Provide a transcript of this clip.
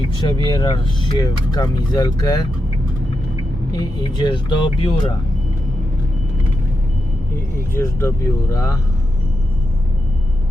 Przebierasz się w kamizelkę i idziesz do biura. I idziesz do biura.